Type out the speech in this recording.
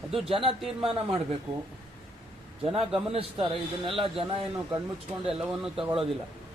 ಅದು ಜನ ತೀರ್ಮಾನ ಮಾಡಬೇಕು. ಜನ ಗಮನಿಸ್ತಾರೆ ಇದನ್ನೆಲ್ಲ. ಜನ ಏನು ಕಣ್ಮುಚ್ಕೊಂಡು ಎಲ್ಲವನ್ನೂ ತಗೊಳ್ಳೋದಿಲ್ಲ.